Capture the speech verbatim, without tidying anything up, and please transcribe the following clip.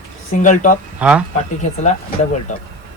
Single top. हा. पाठी खेचला, डबल टॉप.